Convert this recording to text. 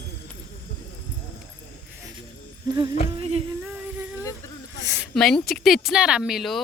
మంచిగా తెచ్చినారు అమ్మీలు.